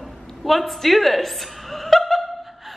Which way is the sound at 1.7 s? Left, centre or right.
Centre.